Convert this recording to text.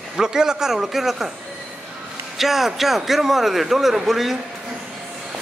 Bloquea la cara, bloquea la cara. Jab, jab, get him out of there. Don't let him bully you.